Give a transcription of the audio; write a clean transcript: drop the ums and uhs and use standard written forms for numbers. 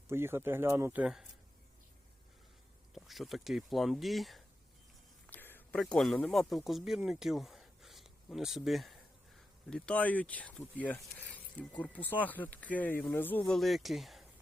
Поїхати глянути. Так що такий план дій. Прикольно, нема пилкозбірників. Вони собі літають. Тут є і в корпусах рядки, і внизу великий.